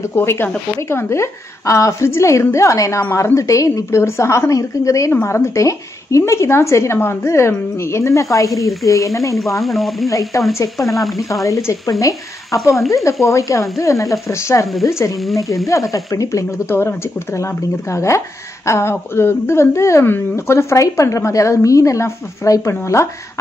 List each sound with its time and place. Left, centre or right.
0.1 s a woman's voice: left
5.1 s a woman's voice: left
9.6 s speech: centre
10.0 s a woman's voice: left
10.9 s speech: centre
11.4 s a woman's voice: left
16.6 s a woman's voice: left